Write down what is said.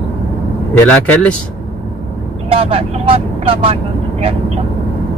የላከልሽ? ስሟን ከማን ነው ያለችው?